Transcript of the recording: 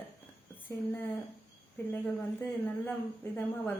சின்ன பிள்ளைகள் வந்து நல்ல விதமாக.